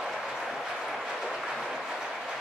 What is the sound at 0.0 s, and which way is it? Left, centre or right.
Train, centre.